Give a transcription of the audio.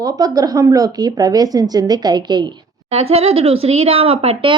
కోపగృహంలోకి ప్రవేశించింది కైకేయి. దశరథుడు శ్రీరామ.